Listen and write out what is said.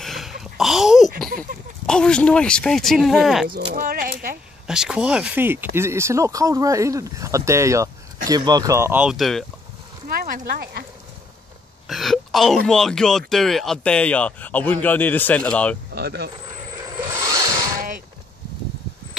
Oh! I was not expecting that. Well, there you go. That's quite thick. Is it? It's a lot colder out here. I dare you. Give my car. I'll do it. My one's lighter. Oh my God, do it. I dare you. I wouldn't go near the centre though. I don't. No.